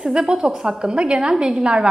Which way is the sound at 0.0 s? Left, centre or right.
Centre.